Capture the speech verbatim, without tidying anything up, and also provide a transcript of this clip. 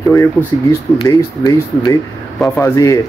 Que eu ia conseguir, estudei, estudei, estudei para fazer.